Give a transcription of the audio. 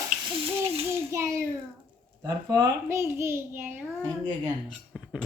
বেজে গেল। তারপর? বেজে গেল। ভেঙে গেল।